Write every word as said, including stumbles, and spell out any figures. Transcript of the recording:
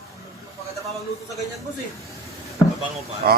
Maganda pa magluto sa ganyan, boss eh. Mabango pa.